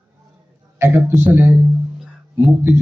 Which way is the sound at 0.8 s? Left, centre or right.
Right.